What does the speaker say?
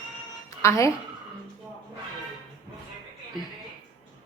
आहे.